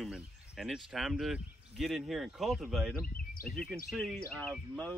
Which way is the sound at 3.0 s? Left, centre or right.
Left.